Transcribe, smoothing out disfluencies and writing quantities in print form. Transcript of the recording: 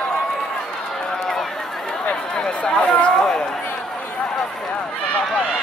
那个3号有机会了。